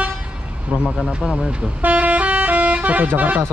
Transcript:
Rumah makan apa namanya itu? Soto Jakarta.